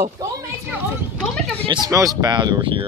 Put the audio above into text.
Go make your own. Go make a video. It smells bad over here.